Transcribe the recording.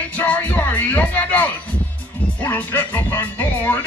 Or you are a young adult, who will get up and board.